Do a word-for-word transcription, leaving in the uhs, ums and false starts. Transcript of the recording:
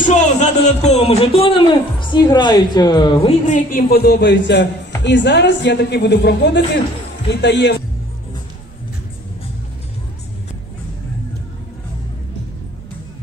Пішов за додатковими жетонами, всі грають е, в ігри, які їм подобаються. І зараз я таки буду проходити і таємно.